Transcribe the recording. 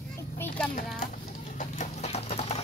ពីកាមេរ៉ា។